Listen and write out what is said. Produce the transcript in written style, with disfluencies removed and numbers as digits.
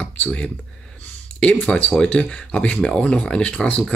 abzuheben. Ebenfalls heute habe ich mir auch noch eine Straßenkarte